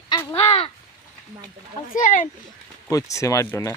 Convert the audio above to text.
আল্লাহ। করছে মারডো না।